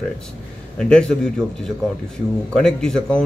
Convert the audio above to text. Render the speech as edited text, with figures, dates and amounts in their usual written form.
trades. And that's the beauty of this account. If you connect this account